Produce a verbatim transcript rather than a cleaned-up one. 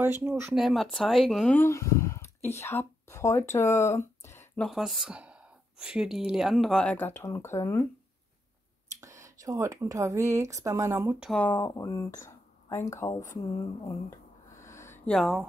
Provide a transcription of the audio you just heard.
Euch nur schnell mal zeigen. Ich habe heute noch was für die Leandra ergattern können. Ich war heute unterwegs bei meiner Mutter und einkaufen und ja.